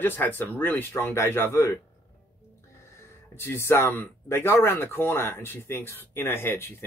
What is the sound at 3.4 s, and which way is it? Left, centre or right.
Speech, left.